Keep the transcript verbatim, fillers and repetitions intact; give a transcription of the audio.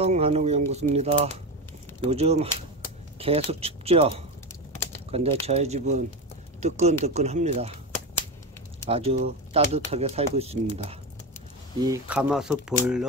한옥연구소입니다. 요즘 계속 춥죠? 근데 저희 집은 뜨끈뜨끈합니다. 아주 따뜻하게 살고 있습니다. 이 가마솥 보일러.